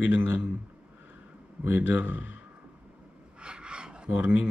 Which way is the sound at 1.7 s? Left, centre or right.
Right.